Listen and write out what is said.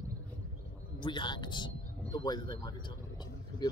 react the way that they might be telling you to. You can be a